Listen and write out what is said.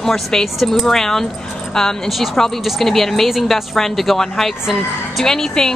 More space to move around, and she's probably just going to be an amazing best friend to go on hikes and do anything.